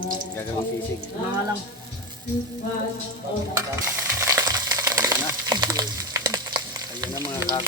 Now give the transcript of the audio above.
Gagawin sisig. Mga lang. Ayan na. Ayan na mga.